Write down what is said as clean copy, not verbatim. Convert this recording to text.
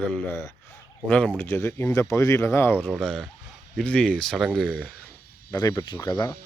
உணர முடிஞ்சது. இந்த பகுதியில் தான் அவரோட இறுதி சடங்கு நடைபெற்றிருக்கதா.